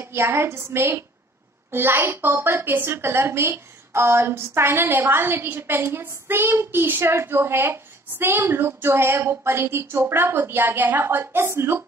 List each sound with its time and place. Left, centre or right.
0.0 s a woman's voice: right